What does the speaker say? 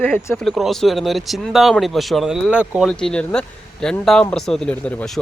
HFൽ cross വരുന്ന ഒരു ചിന്താമണി പശുവാണ്. നല്ല ക്വാളിറ്റിയിൽ വരുന്ന രണ്ടാം പ്രസവത്തിൽ വരുന്നൊരു പശു.